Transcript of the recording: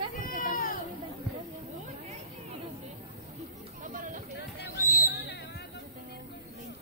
Porque estamos en el 2023.